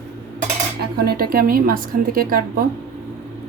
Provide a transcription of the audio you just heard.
এখন এটাকে আমি মাঝখান থেকে কাটবো।